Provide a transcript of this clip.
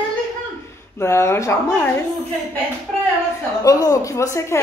Não, jamais. Luke, aí pede pra ela se ela Ô, Luke, você quer